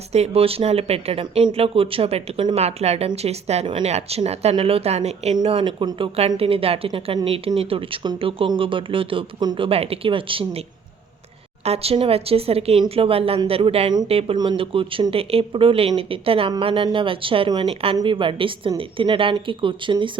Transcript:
వస్తే భోజనాలు పెట్టడం, ఇంట్లో కూర్చోబెట్టుకుని మాట్లాడడం చేస్తారు అని అర్చన తనలో తానే ఎన్నో అనుకుంటూ కంటిని దాటిన కన్నీటిని తుడుచుకుంటూ కొంగుబొడ్లు తూపుకుంటూ బయటికి వచ్చింది. అర్చన వచ్చేసరికి ఇంట్లో వాళ్ళందరూ డైనింగ్ టేబుల్ ముందు కూర్చుంటే ఎప్పుడూ లేనిది తన అమ్మా నాన్న వచ్చారు అని అన్వి వడ్డిస్తుంది. తినడానికి కూర్చుంది.